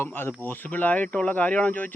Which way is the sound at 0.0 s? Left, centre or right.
Left.